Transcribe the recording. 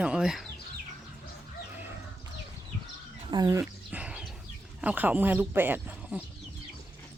น้องเอ้ย อัน เอาข้าวมาให้ลูกแปด